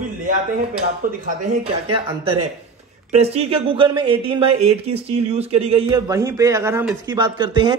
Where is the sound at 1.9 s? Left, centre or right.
Right.